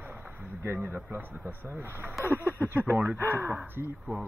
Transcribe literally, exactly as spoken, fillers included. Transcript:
Vous gagnez de la place de passage. Et tu peux enlever toute cette partie pour